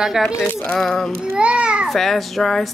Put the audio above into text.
I got this fast dry.